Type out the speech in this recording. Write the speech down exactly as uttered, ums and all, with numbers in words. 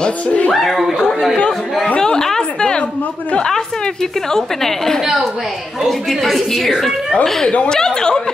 Let's see. Go, go ask them. Go ask them if you can open it. No way. How did you get this here? Open it. Don't worry. Just open.